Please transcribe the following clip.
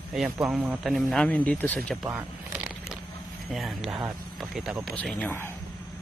Ayan po ang mga tanim namin dito sa Japan. Ayan, lahat. Pakita ko po sa inyo.